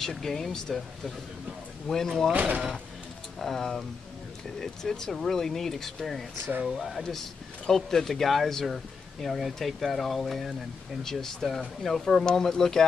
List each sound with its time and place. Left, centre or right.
0.0 s speech: centre
2.3 s speech: right
3.3 s speech: centre
6.3 s speech: right
6.7 s speech: centre
7.0 s speech: centre